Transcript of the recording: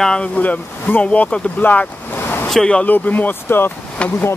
Whatever. We're gonna walk up the block, show y'all a little bit more stuff, and we're gonna